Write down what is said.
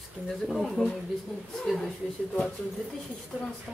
Языком вам объяснить следующую ситуацию. В 2014